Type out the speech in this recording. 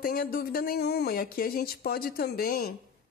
Tenha dúvida nenhuma, e aqui a gente pode também.